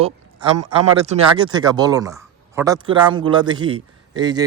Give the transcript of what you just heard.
আমারে তুমি আগে থেকে বলো না, হঠাৎ করে আমগুলা দেখি এই যে।